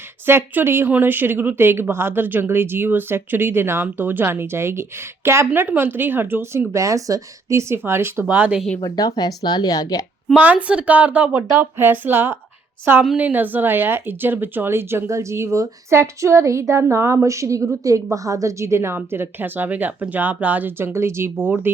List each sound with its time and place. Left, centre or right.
0.3 s a woman's voice: right
8.8 s speech: left
10.3 s a woman's voice: centre